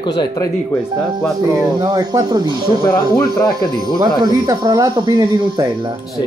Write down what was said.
Cos'è? 3D questa? 4... Sì, no, è 4 dita. Super Ultra HD. Ultra HD. 4 dita fra l'altro piene di Nutella. Sì.